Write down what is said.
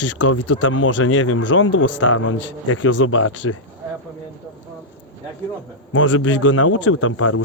Krzyśkowi to tam może, nie wiem, żądło stanąć, jak ją zobaczy. Może byś go nauczył tam paru.